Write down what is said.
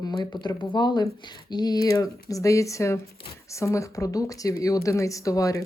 Ми потребували. І, здається, самих продуктів і одиниць товарів.